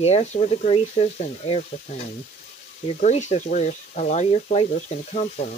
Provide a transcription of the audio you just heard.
Yes, with the greases and everything. Your grease is where a lot of your flavor is going to come from.